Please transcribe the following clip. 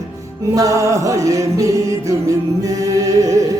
나의 믿음 있네.